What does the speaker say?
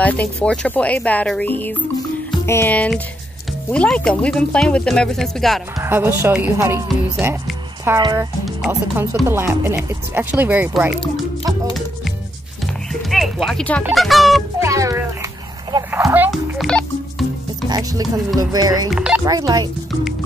I think 4 AAA batteries, and we like them. We've been playing with them ever since we got them. I will show you how to use it. Power also comes with a lamp, and it's actually very bright. Uh-oh. Walkie-talkie down. It actually comes with a very bright light.